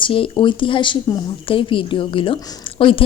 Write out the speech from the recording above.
এই ঐতিহাসিক মুহূর্তের ভিডিওগুলো।